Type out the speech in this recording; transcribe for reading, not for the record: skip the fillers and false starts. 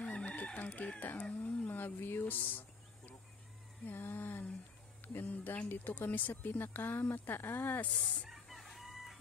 Kitang-kita ang mga views. Yan. Ganda. Dito kami sa pinakamataas.